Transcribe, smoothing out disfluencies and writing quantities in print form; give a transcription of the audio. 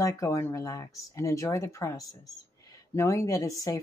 Let go and relax and enjoy the process, knowing that it's safe.